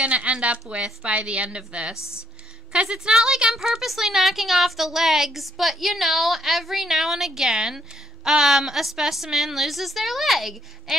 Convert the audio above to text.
Gonna end up with by the end of this. Because it's not like I'm purposely knocking off the legs, but you know, every now and again, a specimen loses their leg.